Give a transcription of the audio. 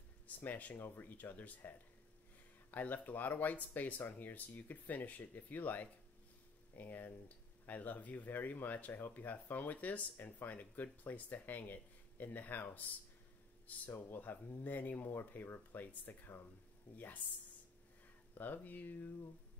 smashing over each other's head. I left a lot of white space on here so you could finish it if you like. And I love you very much. I hope you have fun with this and find a good place to hang it in the house. So we'll have many more paper plates to come. Yes. Love you.